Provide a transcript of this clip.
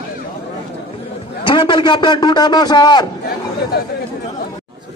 GML captain 2 timeouts over.